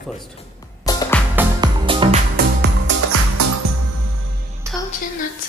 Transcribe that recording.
First. Told you not to.